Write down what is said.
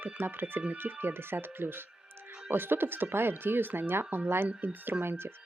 На працівників 50+. Ось тут і вступає в дію знання онлайн-інструментів.